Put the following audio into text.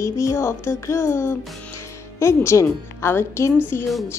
Baby of the group. Then Jin, our Kim Seok.